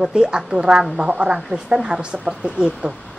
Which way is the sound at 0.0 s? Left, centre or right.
Centre.